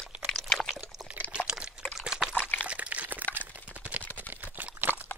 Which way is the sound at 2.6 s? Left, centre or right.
Right.